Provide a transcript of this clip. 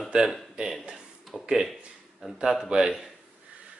And then end. Okay, and that way.